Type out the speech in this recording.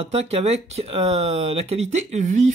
Attaque avec la qualité vif.